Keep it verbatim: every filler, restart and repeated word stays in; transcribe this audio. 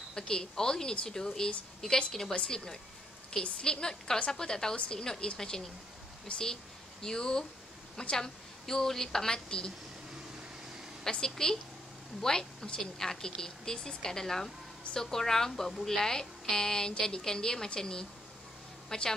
Okay, all you need to do is you guys kena buat slip knot. Okay, slip knot, kalau siapa tak tahu, slip knot is macam ni. You see, you macam you lipat mati. Basically, buat macam ni. Ah, okay, okay. This is kat dalam. So, korang buat bulat and jadikan dia macam ni. Macam.